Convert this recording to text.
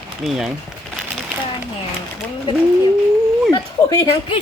มีหยัง มีปลาแห้งบนเป็นปลาทูหยังคือ